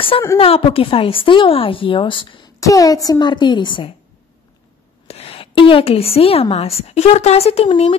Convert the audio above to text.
Να αποκεφαλιστεί ο Άγιος και έτσι μαρτύρησε. Η Εκκλησία μας γιορτάζει τη μνήμη.